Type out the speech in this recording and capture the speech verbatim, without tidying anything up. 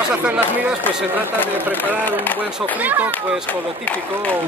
Hacer las migas, pues se trata de preparar un buen sofrito, pues con lo típico.